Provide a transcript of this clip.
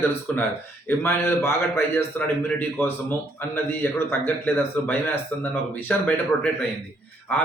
తెలుసుకున్నారు. ఇమ్మాన్యుయల్ బాగా ట్రై చేస్తున్నాడు ఇమ్యూనిటీ కోసము అన్నది ఎక్కడో తగ్గట్లేదు, అసలు భయం వేస్తుందన్న ఒక విషయాన్ని బయట ప్రొటెక్ట్ అయింది. ఆ.